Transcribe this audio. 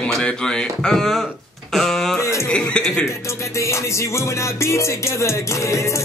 When that drink, Don't got the energy, we will not be together again.